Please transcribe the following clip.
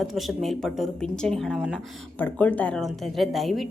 ವರ್ಷದ ಮೇಲ್ಪಟ್ಟವರು ಪಿಂಚಣಿ ಹಣವನ್ನು ಪಡ್ಕೊಳ್ತಾ ಇರೋರು ಅಂತ ಇದ್ದರೆ ದಯವಿಟ್ಟು.